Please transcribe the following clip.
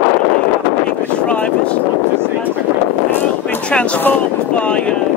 English drivers, and now been transformed by